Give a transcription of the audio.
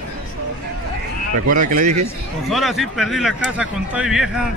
¿Recuerda que le dije? Pues ahora sí perdí la casa con toda y vieja.